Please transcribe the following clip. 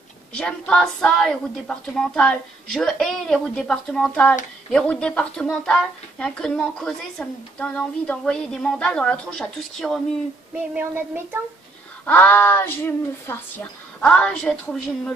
J'aime pas ça, les routes départementales. Je hais les routes départementales. Les routes départementales, rien que de m'en causer, ça me donne envie d'envoyer des mandats dans la tronche à tout ce qui remue. Mais en admettant. Ah, je vais me le farcir. Ah, je vais être obligée de me